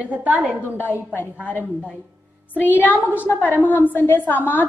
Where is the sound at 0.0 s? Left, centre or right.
Centre.